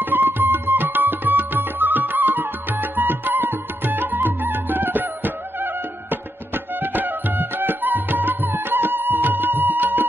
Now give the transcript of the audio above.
(no speech)